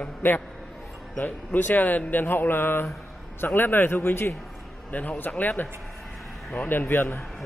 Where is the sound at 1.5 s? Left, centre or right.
Left.